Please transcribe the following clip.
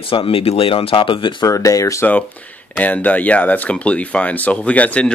Something maybe laid on top of it for a day or so. And yeah, that's completely fine. So hopefully you guys did enjoy.